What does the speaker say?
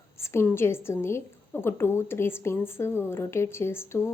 Spin చేస్తుంది. ఒక 2-3 spins rotate చేస్తూ.